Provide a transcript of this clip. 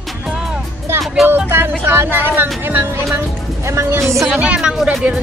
Enggak, bukan, soalnya emang yang di sini emang udah.